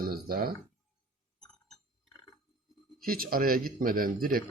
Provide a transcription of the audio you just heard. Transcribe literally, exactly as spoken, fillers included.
Hiç araya gitmeden direkt.